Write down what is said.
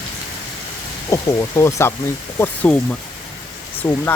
โอ้โห โทรศัพท์มันโคตรซูมอะ ซูมได้